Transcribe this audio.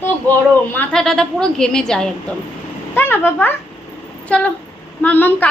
গরম, মাথা টাথা পুরো ঘেমে যায় একদম, তাই না বাবা? চলো মাম্মাম।